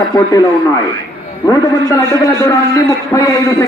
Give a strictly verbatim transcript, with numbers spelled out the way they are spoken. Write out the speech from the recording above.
పోటీలో ఉన్నాయి. మూడు వందల అడుగుల దూరాన్ని ముప్పై ఐదు.